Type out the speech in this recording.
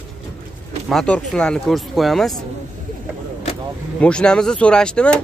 Motor qismlarini ko'rsatib qo'yamiz. Mashinamizni so'rashdimi?